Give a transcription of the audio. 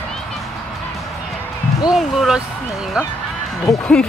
모공 브러쉬인가? 모공.